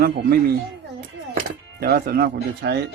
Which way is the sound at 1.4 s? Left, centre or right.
Right.